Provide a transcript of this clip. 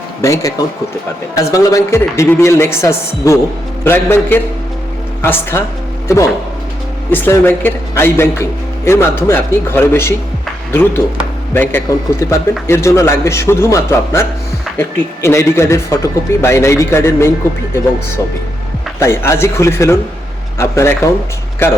Bank account খুলতে পারবেন। Dutch Bangla ব্যাংকের ডিবিবিএল নেক্সাস গো, ব্র্যাক ব্যাংকের আস্থা এবং ইসলামী ব্যাংকের I banking এর মাধ্যমে আপনি ঘরে বসেই দ্রুত ব্যাংক অ্যাকাউন্ট খুলতে পারবেন। এর জন্য লাগবে শুধুমাত্র আপনার একটি এনআইডি কার্ডের ফটোকপি বা এনআইডি কার্ডের মেইন কপি এবং ছবি। তাই আজই খুলে ফেলুন আপনার অ্যাকাউন্ট, কারণ।